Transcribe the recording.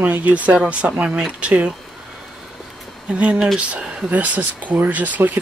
I'm going to use that on something I make too. And then there's, this is gorgeous. Look at